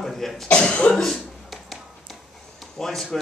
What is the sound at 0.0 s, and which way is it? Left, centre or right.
Cough, centre.